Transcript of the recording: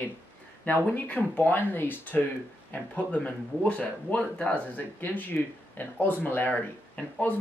Now, when you combine these two and put them in water, what it does is it gives you an osmolarity. An